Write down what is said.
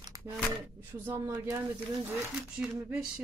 Yani şu zamlar gelmeden önce 3.25.